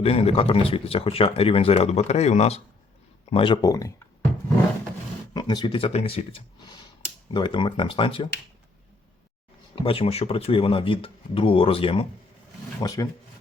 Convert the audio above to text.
Один індикатор не світиться, хоча рівень заряду батареї у нас майже повний. Ну, не світиться та й не світиться. Давайте вмикнемо станцію. Бачимо, що працює вона від другого роз'єму. Ось він.